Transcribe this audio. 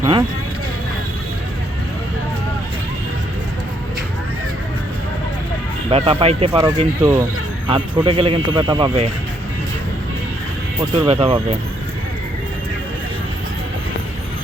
হ্যাঁ, ব্যথা পাইতে পারো কিন্তু, হাত ছুটে গেলে কিন্তু ব্যথা পাবে, প্রচুর ব্যথা পাবে।